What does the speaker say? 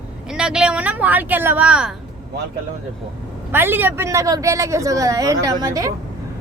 ఇందాకలేమన్నా మాల్కి వెళ్ళవా? మాల్కి వెళ్ళమని చెప్పు. మళ్ళీ చెప్పింది నాకు ఒక డైలాగ్ చేసావు కదా, ఏంటమ్మది?